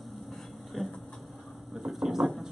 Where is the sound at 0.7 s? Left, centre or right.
Centre.